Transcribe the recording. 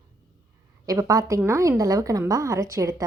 இப்போ பார்த்திங்கன்னா இந்த அளவுக்கு நம்ம அரைச்சி எடுத்தாச்சு.